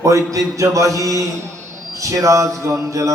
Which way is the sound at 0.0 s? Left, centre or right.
Right.